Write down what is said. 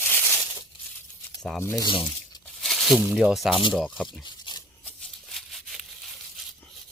สามเลยพี่น้อง จุ่มเดียวสามดอกครับ